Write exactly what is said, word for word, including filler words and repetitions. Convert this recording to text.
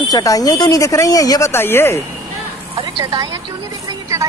चटाइयाँ तो नहीं दिख रही हैं, ये बताइए। अरे चटाइयाँ क्यों नहीं दिख रही हैं? चटाई।